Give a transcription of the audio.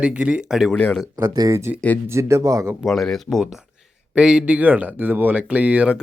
Mechanically അടിപൊളിയാണ്. പ്രത്യേകിച്ച് എഞ്ചിന്റെ ഭാഗം വളരെ സ്മൂത്താണ്. പെയിൻറ്റിങ് കണ്ട ഇതുപോലെ ക്ലിയറൊക്കെ.